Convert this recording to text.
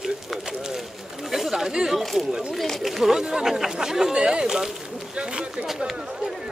그래서 나는 결혼을 했는데 막.